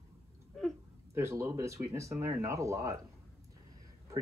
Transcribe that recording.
There's a little bit of sweetness in there, not a lot.